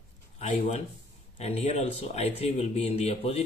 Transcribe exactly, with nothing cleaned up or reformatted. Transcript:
I one, and here also I three will be in the opposite.